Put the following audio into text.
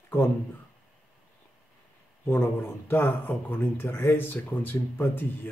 Con buona volontà o con interesse, con simpatia.